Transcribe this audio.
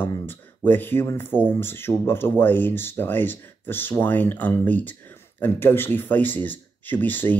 Where human forms shall rot away in sties for swine unmeet, and ghostly faces shall be seen.